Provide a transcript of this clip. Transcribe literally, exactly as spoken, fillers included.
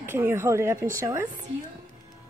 Can you hold it up and show us?